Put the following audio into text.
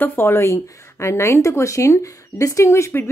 the following. And ninth question, distinguish between